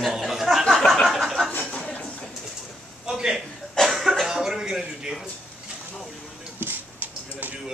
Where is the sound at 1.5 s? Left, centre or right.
Left.